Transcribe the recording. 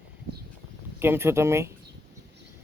કેમ છો તમે?